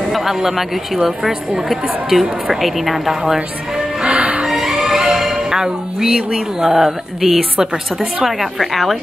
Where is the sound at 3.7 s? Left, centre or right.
Centre.